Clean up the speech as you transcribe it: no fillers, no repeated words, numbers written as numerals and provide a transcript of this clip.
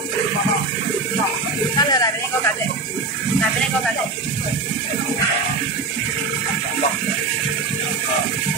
咱就内面个家己，内面个家己。